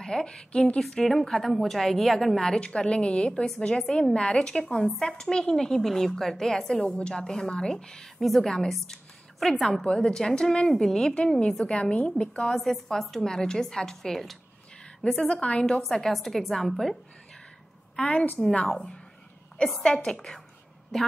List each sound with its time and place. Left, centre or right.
0.0 s a woman's voice: centre
3.8 s a woman's voice: centre
4.1 s a woman's voice: centre
12.1 s a woman's voice: centre
15.1 s a woman's voice: left
15.9 s a woman's voice: centre